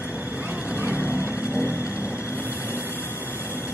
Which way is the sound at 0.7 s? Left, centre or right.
Right.